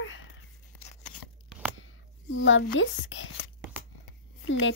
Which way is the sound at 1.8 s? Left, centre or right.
Left.